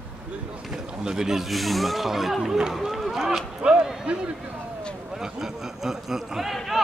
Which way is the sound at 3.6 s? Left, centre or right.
Right.